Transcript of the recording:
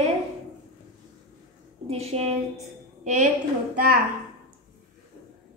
दिशेत येत होता.